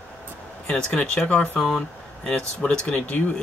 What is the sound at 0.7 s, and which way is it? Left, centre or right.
Speech, centre.